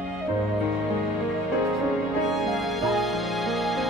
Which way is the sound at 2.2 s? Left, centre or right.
Centre.